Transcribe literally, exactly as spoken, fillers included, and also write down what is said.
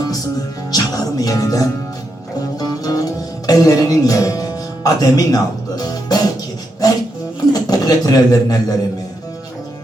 Kapısını çalar mı yeniden? Ellerinin yerini Adem'in aldı. Belki, belki yine terletir ellerin ellerimi.